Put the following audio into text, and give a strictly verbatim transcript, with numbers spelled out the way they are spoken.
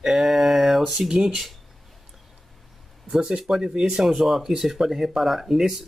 É o seguinte, vocês podem ver esse anzol aqui, vocês podem reparar nesse,